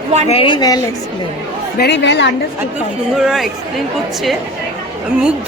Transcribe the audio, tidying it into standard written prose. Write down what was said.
Very well explained. Very well understood. এত সুন্দর ওরা এক্সপ্লেন করছে, আমি মুগ্ধ।